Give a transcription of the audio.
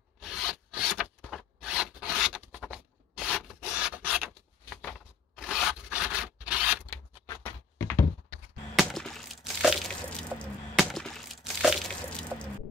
(no speech)